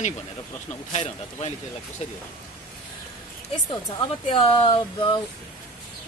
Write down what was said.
भनेर प्रश्न उठाइरहँदा तपाईँले त्यसलाई कसरी हेर्नुहुन्छ? यस्तो हुन्छ, अब त्यो।